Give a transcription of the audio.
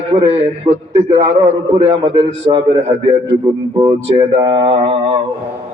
করে প্রত্যেকের আরোর উপরে আমাদের সওয়াবের হাদিয়া টুকুন পৌঁছে দাও।